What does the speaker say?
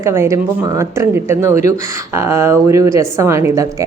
വരുമ്പോൾ മാത്രം കിട്ടുന്ന ഒരു രസമാണിതൊക്കെ.